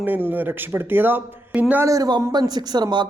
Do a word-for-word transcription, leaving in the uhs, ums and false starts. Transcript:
നിന്ന് രക്ഷപ്പെടുത്തിയത്. പിന്നാലെ ഒരു വമ്പൻ സിക്സർ.